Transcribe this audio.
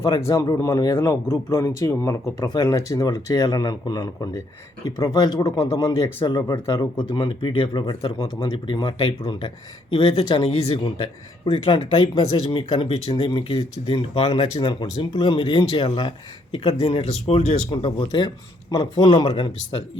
For example ఇప్పుడు మనం ఏదైనా ఒక గ్రూప్లో నుంచి మనకు ప్రొఫైల్ నచ్చింది, వాళ్ళకి చేయాలని అనుకున్నాం అనుకోండి. ఈ ప్రొఫైల్స్ కూడా కొంతమంది ఎక్సెల్లో పెడతారు, కొంతమంది పీడిఎఫ్లో పెడతారు, కొంతమంది ఇప్పుడు ఈ మా టైప్డ్ ఉంటాయి. ఇవైతే చాలా ఈజీగా ఉంటాయి. ఇప్పుడు ఇట్లాంటి టైప్ మెసేజ్ మీకు కనిపించింది, మీకు దీన్ని బాగా నచ్చింది అనుకోండి, సింపుల్గా మీరు ఏం చేయాలా, ఇక్కడ దీన్ని ఇట్లా స్క్రోల్ చేసుకుంటూ పోతే మనకు ఫోన్ నెంబర్ కనిపిస్తుంది.